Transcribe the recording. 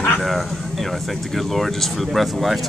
And I thank the good Lord just for the breath of life.